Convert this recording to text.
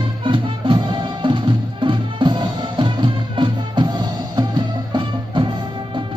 (no speech)